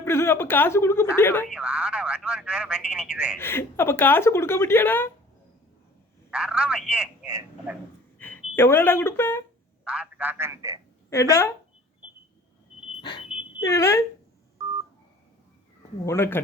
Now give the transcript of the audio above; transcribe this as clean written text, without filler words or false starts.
எப்படி சொல்ல? அப்போ காசு கொடுக்க மாட்டியாடா? வாடா, அட்வான்ஸ் வேற பெண்டிங் நிக்குது. அப்போ காசு கொடுக்க மாட்டியாடா? தர்றோம் ஐயே. எவ்வளோடா கொடுப்ப? காசு காசுன்ட்டு. ஏடா ஏடா உனக்கு.